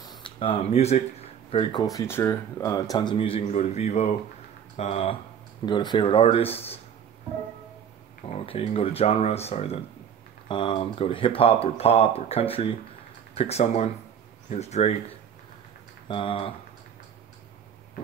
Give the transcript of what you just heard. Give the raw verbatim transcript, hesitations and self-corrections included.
Uh, music, very cool feature. Uh, tons of music. You can go to Vevo. Uh, you can go to favorite artists. Okay, you can go to genre. Sorry, that. Um, go to hip hop or pop or country. Pick someone. Here's Drake. Uh,